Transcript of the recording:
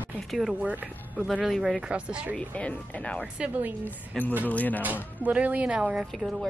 I have to go to work literally right across the street in an hour. Siblings. In literally an hour. Literally an hour I have to go to work.